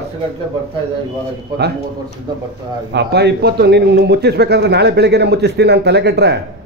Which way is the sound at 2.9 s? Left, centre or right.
Right.